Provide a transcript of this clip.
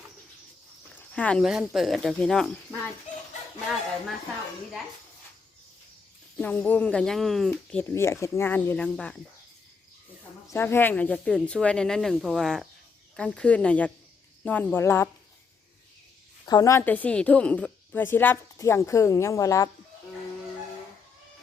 ห่านบ่ทันเปิดดอกพี่น้อง มา มากับมาเศร้าอย่างนี้ได้ น้องบูมก็ยังเฮ็ดเวียกเฮ็ดงานอยู่หลังบ้าน ซาแพงน่ะอยากตื่นช่วยในนั้นหนึ่งเพราะว่ากลางคืนน่ะอยากนอนบ่หลับ เขานอนแต่4 ทุ่มเพื่อสิรับเที่ยงคืนยังบ่หลับ อืม